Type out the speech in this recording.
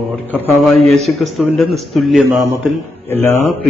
കർത്താവായ യേശുക്രിസ്തുവിന്റെ നിസ്തുല്യ നാമത്തിൽ എല്ലാ.